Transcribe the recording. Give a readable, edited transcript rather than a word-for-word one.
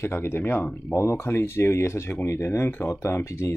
가게 되면 먼로 칼리지에 의해서 제공이 되는 그 어떠한 비즈니스.